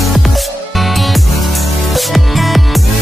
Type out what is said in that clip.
(no speech)